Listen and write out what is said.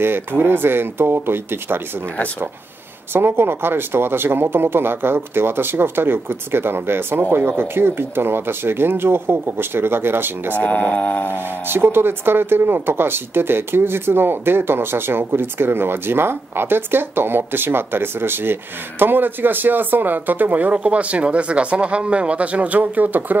てプレゼントと言ってきたりするんですと。その子の彼氏と私がもともと仲良くて、私が2人をくっつけたので、その子曰くキューピッドの私へ現状報告してるだけらしいんですけども、仕事で疲れてるのとか知ってて、休日のデートの写真を送りつけるのは自慢当てつけと思ってしまったりするし、友達が幸せそうならとても喜ばしいのですが、その反面私の状況と比